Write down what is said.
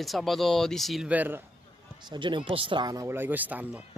Il sabato di Silver, stagione un po' strana quella di quest'anno.